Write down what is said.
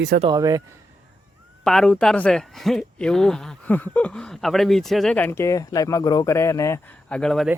છે તો હવે પાર ઉતારશે એવું આપણે બી ઈચ્છીએ છીએ, કારણ કે લાઈફમાં ગ્રો કરે અને આગળ વધે.